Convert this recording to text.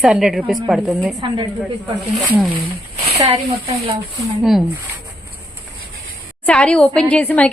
₹600 పడుతుంది. ₹600 పడుతుంది. శారీ మొత్తం ఇలా వస్తుందండి. శారీ ఓపెన్ చేసి మనకి.